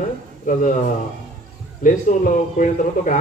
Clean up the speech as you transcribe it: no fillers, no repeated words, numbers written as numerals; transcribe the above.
Play స్టోర్లో పోయిన తర్వాత ఒక.